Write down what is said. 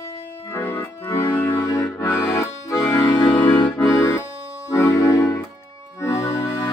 (no speech)